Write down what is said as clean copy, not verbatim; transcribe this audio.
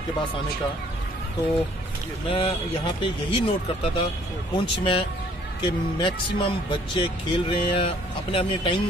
के पास आने का, तो मैं यहाँ पे यही नोट करता था पुंछ में कि मैक्सिमम बच्चे खेल रहे हैं अपने अपने टाइम।